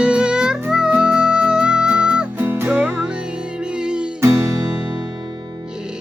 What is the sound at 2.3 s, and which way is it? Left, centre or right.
Music, right.